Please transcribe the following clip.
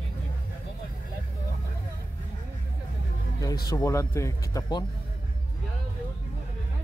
Y ahí su volante quitapón.